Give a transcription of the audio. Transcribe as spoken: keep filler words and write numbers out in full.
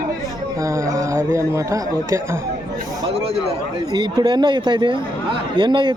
ఆ, అది అనమాట. ఓకే, ఇప్పుడు ఎన్నో ఈత ఇది? ఎన్నో ఈత?